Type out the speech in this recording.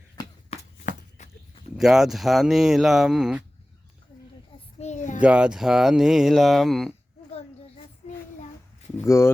গাধা নিলাম, গাধা নিলাম।